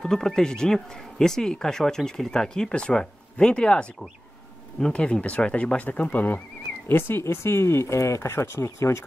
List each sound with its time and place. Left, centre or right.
0.0 s speech: centre; by 8.3 s left
8.3 s speech: left